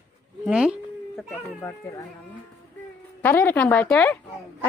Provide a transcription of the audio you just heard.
Ne? Sa akong barter ana ni. Kari rek ng barter?